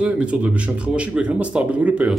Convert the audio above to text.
მიწოდების შემთხვევაში გვექნება სტაბილური pH.